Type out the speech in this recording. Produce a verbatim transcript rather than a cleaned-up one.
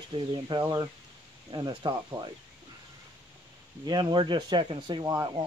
Do the impeller and this top plate. Again, we're just checking to see why it won't.